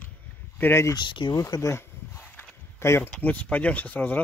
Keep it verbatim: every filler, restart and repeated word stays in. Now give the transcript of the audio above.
Периодические выходы. Ковер мыться пойдем, сейчас сразу раз.